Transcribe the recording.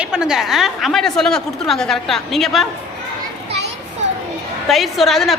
பண்ணுங்க. அம்மாட்ட சொல்லுங்க, கொடுத்துருவாங்க கரெக்டாக. நீங்கப்பா? தயிர் சோறு. அது நான்.